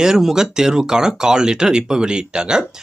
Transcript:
நேர்முக தேர்வுக்கான call letter இப்போ வெளியிட்டாங்க.